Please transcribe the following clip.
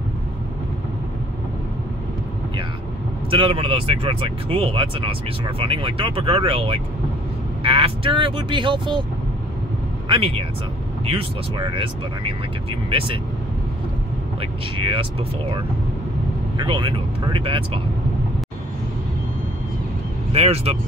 Yeah. It's another one of those things where it's like, cool, that's an awesome use of our funding. Like, throw up a guardrail, like, after it would be helpful. I mean, yeah, it's not useless where it is, but I mean, like, if you miss it, like, just before, you're going into a pretty bad spot. There's the